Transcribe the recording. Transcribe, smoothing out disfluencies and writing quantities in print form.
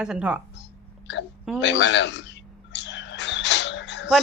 ซั่นเถาะ ครับ ไปมาแล้ว เพิ่